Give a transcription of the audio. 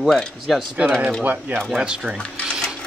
Wet. He's got to spit on it. Have wet, yeah, wet string.